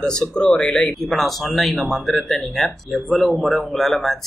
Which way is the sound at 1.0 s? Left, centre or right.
Centre.